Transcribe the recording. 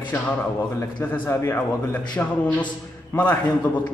شهر أو أقول لك 3 أسابيع أو أقول لك شهر ونص ما راح ينضبط.